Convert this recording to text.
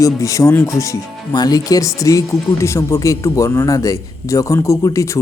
ভীষণ খুশি। মালিকের স্ত্রী কুকুরটি সম্পর্কে একটু বর্ণনা দেয়। যখন কুকুরটি